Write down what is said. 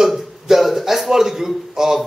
The as part of the group of